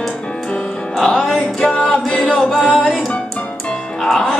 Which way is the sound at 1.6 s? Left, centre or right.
Left.